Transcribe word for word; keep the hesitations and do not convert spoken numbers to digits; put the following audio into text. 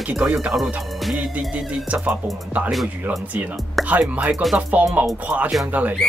結果要搞到同呢啲啲啲執法部門打呢個輿論戰啊，係唔係覺得荒謬誇張得嚟又？